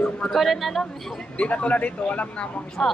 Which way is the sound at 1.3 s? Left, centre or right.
Left.